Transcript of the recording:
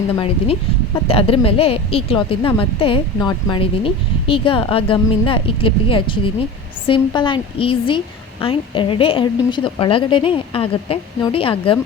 ಮಾಡಿದ್ದೀನಿ. ಮತ್ತು ಅದ್ರ ಮೇಲೆ ಈ ಕ್ಲಾತಿಂದ ಮತ್ತೆ ನಾಟ್ ಮಾಡಿದ್ದೀನಿ. ಈಗ ಆ ಗಮ್ಮಿಂದ ಈ ಕ್ಲಿಪ್ಪಿಗೆ ಹಚ್ಚಿದ್ದೀನಿ. Simple and easy and 2 ನಿಮಿಷದ ಒಳಗಡೆನೇ ಆಗುತ್ತೆ ನೋಡಿ. ಆ ಗಮ್.